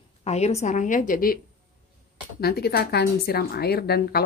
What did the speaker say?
Air sekarang ya, jadi nanti kita akan siram air dan kalau